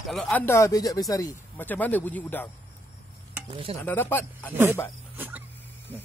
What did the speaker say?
Kalau anda bijak besari, macam mana bunyi udang? Anda dapat, anda hebat.